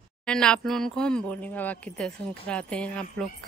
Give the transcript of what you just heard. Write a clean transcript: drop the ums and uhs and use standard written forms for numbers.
And आप लोगों को हम भोले बाबा के दर्शन कराते हैं आप लोग।